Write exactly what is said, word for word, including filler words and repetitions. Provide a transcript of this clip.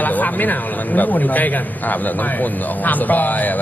สารคามไม่หนาวเหรอ มันแบบ อยู่ใกล้กัน อาบแบบน้ำอุ่นอ๋อสบายอ่ะ